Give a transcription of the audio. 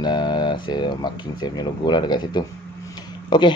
saya marking saya punya logo lah dekat situ. Okey.